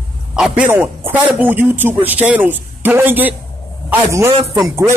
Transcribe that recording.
I've been on credible YouTubers' channels doing it. I've learned from great.